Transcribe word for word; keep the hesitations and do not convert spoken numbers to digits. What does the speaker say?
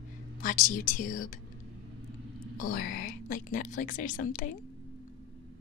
Watch YouTube or like Netflix or something.